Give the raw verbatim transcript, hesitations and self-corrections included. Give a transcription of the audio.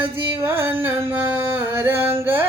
જીવનમાં રંગ.